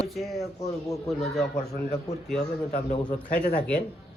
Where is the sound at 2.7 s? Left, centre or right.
Left.